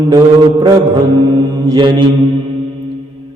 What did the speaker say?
प्रभञ्जनीं।